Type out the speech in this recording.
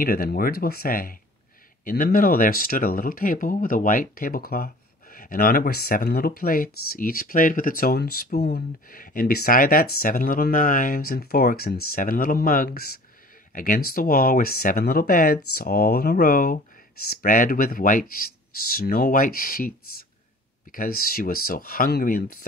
Neater than words will say. In the middle there stood a little table with a white tablecloth, and on it were seven little plates, each plate with its own spoon, and beside that seven little knives and forks and seven little mugs. Against the wall were seven little beds, all in a row, spread with white, snow-white sheets. Because she was so hungry and